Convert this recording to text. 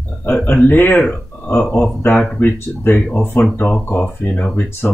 A layer of that which they often talk of, you know, which some